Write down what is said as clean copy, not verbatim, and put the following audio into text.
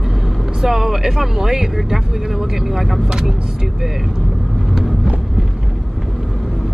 So if I'm late, they're definitely gonna look at me like I'm fucking stupid.